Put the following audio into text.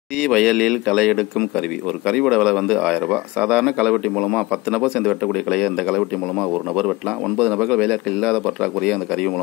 வயலில் களை எடுக்கும் கருவி. ஒரு கருவியோட விலை வந்து 1000 ரூபாய். சாதாரண களைவெட்டி மூலமாக 10 நபர் சேர்ந்து வெட்டக்கூடிய களையை இந்த களைவெட்டி மூலமாக ஒரு நபர் வெட்டலாம். 9 நபர்கள் வேலையாட்கள் இல்லாத பற்றாக்குறையை அந்த கருவி மூலம்.